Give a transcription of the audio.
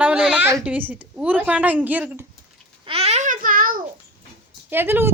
தலைவலியெல்லாம் கழட்டி வீசிட்டு ஊருக்கு வேண்டாம், இங்கேயே இருக்கட்டும். எதில்?